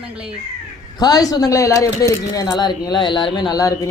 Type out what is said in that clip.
Hi சொந்தங்களே, எல்லாரும் எப்படி இருக்கீங்க? நல்லா இருக்கீங்களா? எல்லாருமே நல்லா இருப்பீங்க.